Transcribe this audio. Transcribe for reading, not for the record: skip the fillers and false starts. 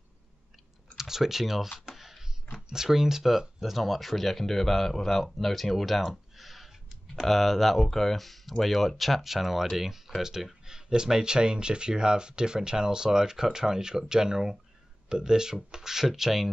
switching of screens, but there's not much really I can do about it without noting it all down. That will go where your chat channel ID goes to. This may change if you have different channels, so I've currently just got general, but this should change.